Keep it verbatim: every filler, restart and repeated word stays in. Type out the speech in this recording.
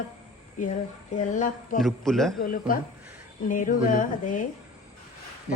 L- Yellappa నృప్పుల గొలుప నెరుగాదే.